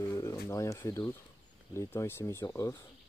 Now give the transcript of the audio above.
On n'a rien fait d'autre. L'étang il s'est mis sur off.